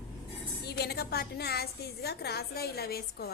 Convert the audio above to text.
ఈ వెనక పార్ట్ను యాజ్ టీజ్గా క్రాస్గా ఇలా వేసుకోవాలి.